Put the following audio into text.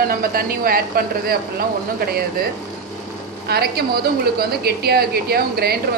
நம்ம தண்ணி ஆட் பண்ணுறது அப்படிலாம் ஒன்றும் கிடையாது. அரைக்கும் போது உங்களுக்கு வந்து கெட்டியாக கெட்டியாக கிரைண்டர்.